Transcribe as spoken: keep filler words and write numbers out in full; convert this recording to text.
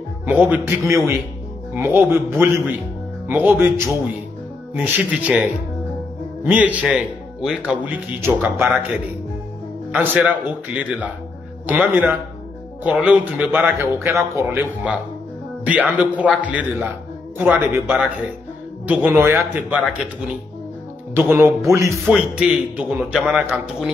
Mɔgɔw bɛ pygméew ye, mɔgɔw bɛ boliw ye, mɔgɔw bɛ jow ye. Nin si tɛ tiɲɛ ye. Min ye tiɲɛ ye, o ye ka wuli k'i jɔ ka baara kɛ de. An sera o tile de la. Tuma min na kɔrɔlenw tun bɛ baara kɛ, o kɛra kɔrɔlen kuma. Bi an bɛ kura tile de la, kura de bɛ baara kɛ. Dogonɔya tɛ baara kɛ tuguni, dogonɔ boli foyi tɛ yen dogonɔ jamana kan tuguni.